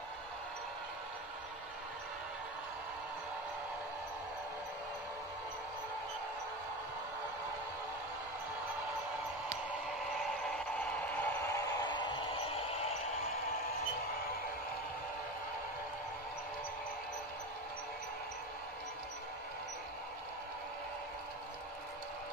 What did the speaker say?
(no speech)